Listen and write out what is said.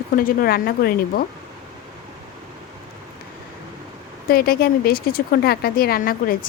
কিছুক্ষণের জন্য রান্না করে নিব। তো এটাকে আমি বেশ কিছুক্ষণ ঢাকনা দিয়ে রান্না করেছি।